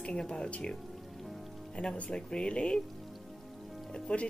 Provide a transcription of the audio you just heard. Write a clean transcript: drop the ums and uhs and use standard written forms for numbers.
About you. And I was like, really? What did